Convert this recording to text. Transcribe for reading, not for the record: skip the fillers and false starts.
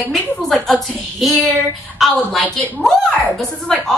Maybe if it was like up to here, I would like it more. But since it's like all